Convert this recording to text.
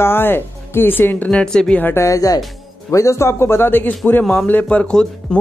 कहा है कि इसे इंटरनेट से भी हटाया जाए। वही दोस्तों, आपको बता दें कि इस पूरे मामले पर खुद।